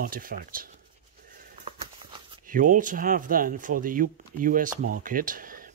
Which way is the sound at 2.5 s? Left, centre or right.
Centre.